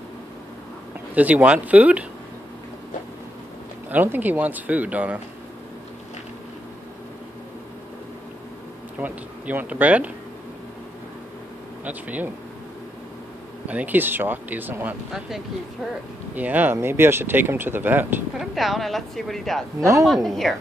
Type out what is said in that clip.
Does he want food? I don't think he wants food, Donna. You want the bread? That's for you. I think he's shocked. He doesn't want... I think he's hurt. Yeah, maybe I should take him to the vet. Put him down and let's see what he does. No. Set him on here.